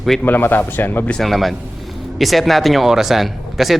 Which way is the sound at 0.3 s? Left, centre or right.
Left.